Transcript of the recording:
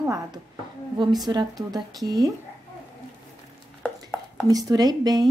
Ralado. Vou misturar tudo aqui. Misturei bem.